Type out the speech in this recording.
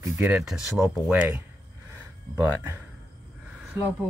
Could get it to slope away, but Slope.